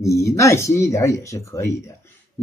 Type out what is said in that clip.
你耐心一点也是可以的。